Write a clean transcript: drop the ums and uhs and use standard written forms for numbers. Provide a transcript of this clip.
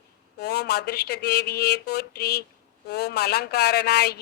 ஓம் அதிர்ஷ்ட தேவியே போற்றி. ஓம் அலங்கார நாயகி.